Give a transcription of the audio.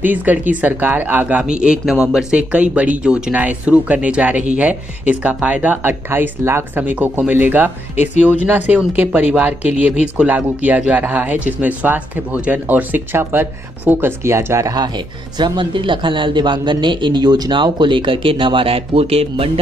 छत्तीसगढ़ की सरकार आगामी 1 नवंबर से कई बड़ी योजनाएं शुरू करने जा रही है। इसका फायदा 28 लाख श्रमिकों को मिलेगा। इस योजना से उनके परिवार के लिए भी इसको लागू किया जा रहा है, जिसमें स्वास्थ्य, भोजन और शिक्षा पर फोकस किया जा रहा है। श्रम मंत्री लखनलाल देवांगन ने इन योजनाओं को लेकर के नवा रायपुर के मंडल